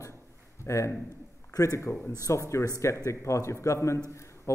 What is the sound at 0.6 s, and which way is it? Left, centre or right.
A man's voice, left.